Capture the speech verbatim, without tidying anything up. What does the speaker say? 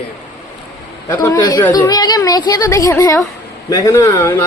এত টেস্ট হয়েছে। তুমি আগে মেখে তো দেখে নাও। মেখে না, আমি।